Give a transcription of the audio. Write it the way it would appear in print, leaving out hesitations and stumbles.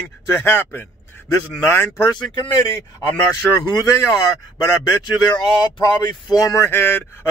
To happen. This 9-person committee, I'm not sure who they are, but I bet you they're all probably former head of